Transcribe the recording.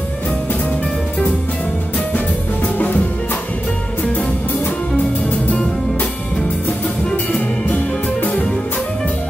(no speech)